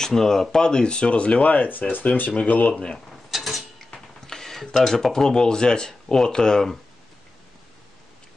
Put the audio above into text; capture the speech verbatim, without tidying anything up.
Падает, все разливается, и остаемся мы голодные. Также попробовал взять от